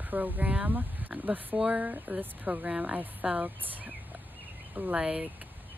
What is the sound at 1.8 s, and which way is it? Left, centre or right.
Speech, right.